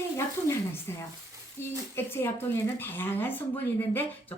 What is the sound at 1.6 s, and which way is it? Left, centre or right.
A woman's voice, left.